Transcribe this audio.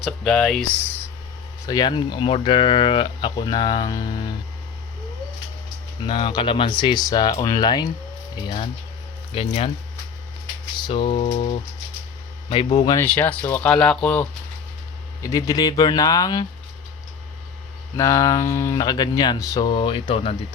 What's up, guys? So yan, umorder ako ng kalamansi sa online. Ayan, ganyan. So may bunga na siya. So akala ko i-deliver ng nakaganyan. So ito nandito.